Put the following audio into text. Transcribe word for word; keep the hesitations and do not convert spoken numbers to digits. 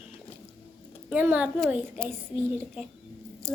ഞാൻ മറന്നുപോയി guys video എടുക്കാൻ.